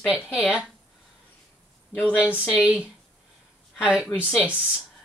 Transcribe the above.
Bit here, you'll then see how it resists.